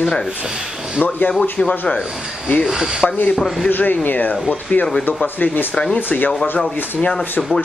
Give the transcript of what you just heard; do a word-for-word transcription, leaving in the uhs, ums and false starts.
Нравится. Но я его очень уважаю. И по мере продвижения от первой до последней страницы я уважал Юстиниана все больше.